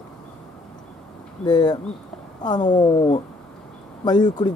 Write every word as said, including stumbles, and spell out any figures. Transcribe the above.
で、あのまあ、ユークリ